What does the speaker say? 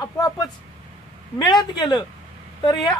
आपोआपच मिळत गेलं तर हे.